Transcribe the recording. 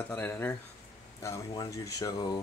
I thought I'd enter. He wanted you to show